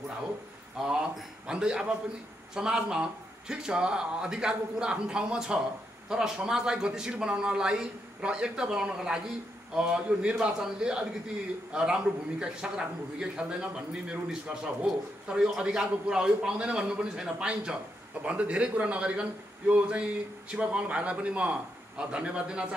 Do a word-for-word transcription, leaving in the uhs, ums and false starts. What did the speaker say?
कुरा हो। भन्दै अब पनि समाजमा ठिक छ, अधिकारको कुरा आफ्नो ठाउँमा छ, तर समाजलाई गतिशील बनाउनलाई र एकता बनाउनका लागि यो निर्वाचनले अलिकति राम्रो भूमिका, सकारात्मक भूमिका खेल्दैन भन्ने मेरो निष्कर्ष हो। तर यो अधिकारको कुरा हो, यो पाउँदैन भन्नु पनि छैन, पाइन्छ। भन्दै धेरै कुरा नगरिकन यो चाहिँ शिवकमल भाइलाई पनि म धन्यवाद दिन चाहन्छु।